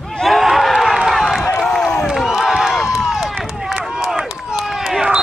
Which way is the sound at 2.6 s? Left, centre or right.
Centre.